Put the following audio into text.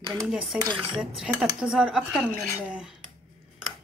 الفانيليا السايبه بالذات ريحتها بتظهر أكتر من.